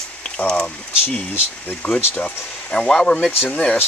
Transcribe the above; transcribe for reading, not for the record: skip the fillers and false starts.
cheese, the good stuff. And while we're mixing this,